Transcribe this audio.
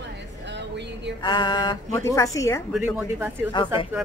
Motivasi ya, beri motivasi untuk subscribe.